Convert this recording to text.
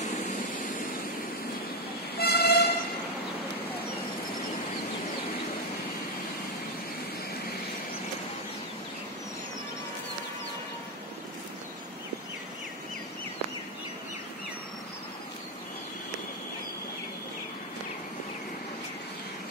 (no speech)